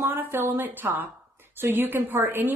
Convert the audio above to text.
Monofilament top, so you can part any